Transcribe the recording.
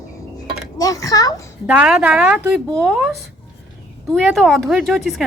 দেখাও। দাঁড়া দাঁড়া, তুই বস, তুই এত অধৈর্য হচ্ছিস কেন?